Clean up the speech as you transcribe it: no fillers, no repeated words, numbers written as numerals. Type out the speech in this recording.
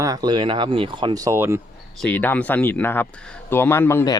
ากๆเลยนะครับ นี่คอนโซลสีดำสนิทนะครับ ตัวม่านบังแดด